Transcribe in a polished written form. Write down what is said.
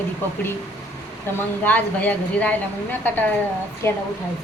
कधी पपडी. तर मग आज भैया घरी राहिला, मग मी कटाळा केला उठायचा.